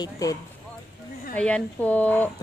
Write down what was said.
Ayan po.